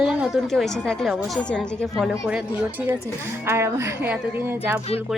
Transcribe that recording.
নতুন কেউ এসে থাকলে অবশ্যই চ্যানেলটিকে ফলো করে দিও, ঠিক আছে? আর আমার এতদিনে যা ভুল করে।